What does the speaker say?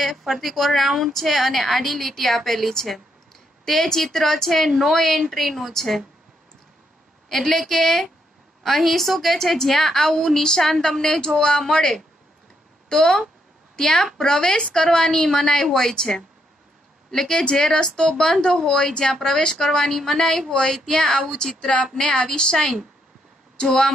ફરતી core round છે અને આડી લીટી આપેલી છે. તે ચિત્ર છે નો એન્ટ્રીનું છે. એટલે કે અહીં શું કે છે? જ્યાં આવું નિશાન તમને જોવા મળે તો ત્યાં પ્રવેશ કરવાની મનાઈ હોય છે. એટલે કે જે રસ્તો બંધ હોય, જ્યાં પ્રવેશ કરવાની મનાઈ હોય, ત્યાં આવું ચિત્ર આપને આવી સાઇન જોવા.